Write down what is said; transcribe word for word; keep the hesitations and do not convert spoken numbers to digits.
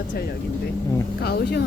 지하철역인데. 응. 가오슝.